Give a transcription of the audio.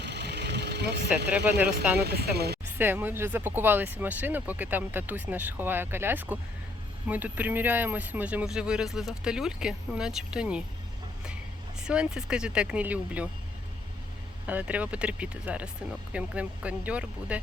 Ну все, треба не розтанути самим. Все, ми вже запакувалися в машину, поки там татусь наш ховає коляску. Ми тут приміряємось, може, ми вже виросли з автолюльки? Ну, начебто ні. Сонце, скажи, так не люблю. Але треба потерпіти зараз, синок. Вімкнем кондьор, буде.